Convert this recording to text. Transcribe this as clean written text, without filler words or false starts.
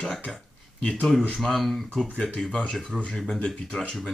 Kurczaka. I tu już mam kupkę tych warzyw różnych, będę pitrasił.